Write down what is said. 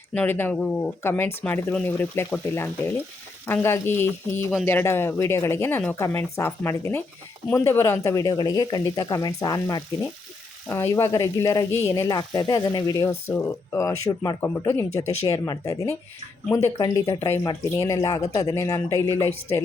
ನೋಡಿ, ನಾವು ಕಮೆಂಟ್ಸ್ ಮಾಡಿದ್ರು ನೀವು ರಿಪ್ಲೈ ಕೊಟ್ಟಿಲ್ಲ ಅಂತೇಳಿ. ಹಾಗಾಗಿ ಈ ಒಂದೆರಡು ವೀಡಿಯೋಗಳಿಗೆ ನಾನು ಕಮೆಂಟ್ಸ್ ಆಫ್ ಮಾಡಿದ್ದೀನಿ. ಮುಂದೆ ಬರೋವಂಥ ವೀಡಿಯೋಗಳಿಗೆ ಖಂಡಿತ ಕಮೆಂಟ್ಸ್ ಆನ್ ಮಾಡ್ತೀನಿ. ಇವಾಗ ರೆಗ್ಯುಲರಾಗಿ ಏನೆಲ್ಲ ಆಗ್ತಾಯಿದೆ ಅದನ್ನೇ ವೀಡಿಯೋಸು ಶೂಟ್ ಮಾಡ್ಕೊಂಬಿಟ್ಟು ನಿಮ್ಮ ಜೊತೆ ಶೇರ್ ಮಾಡ್ತಾಯಿದ್ದೀನಿ. ಮುಂದೆ ಖಂಡಿತ ಟ್ರೈ ಮಾಡ್ತೀನಿ, ಏನೆಲ್ಲ ಆಗುತ್ತೋ ಅದನ್ನೇ ನಾನು daily life style.